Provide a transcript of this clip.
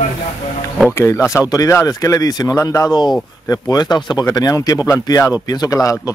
Ok, las autoridades, ¿qué le dicen? ¿No le han dado respuesta? O sea, porque tenían un tiempo planteado. Pienso que los